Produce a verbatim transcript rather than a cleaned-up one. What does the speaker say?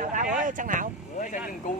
Ủa sân nào? Ủa sân cu.